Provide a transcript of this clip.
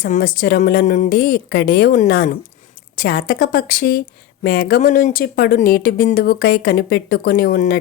సంవత్సరముల నుండి ఇక్కడే ఉన్నాను. చాతక పక్షి మేఘము నుంచి పడు నీటి బిందువుకై కనిపెట్టుకుని ఉన్న.